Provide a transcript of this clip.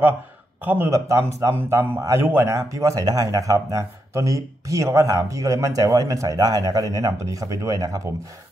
ก็ข้อมือแบบตามอายุอะนะพี่ว่าใส่ได้นะครับนะตัวนี้พี่เขาก็ถามพี่ก็เลยมั่นใจว่ามันใส่ได้นะก็เลยแนะนำตัวนี้เข้าไปด้วยนะครับผม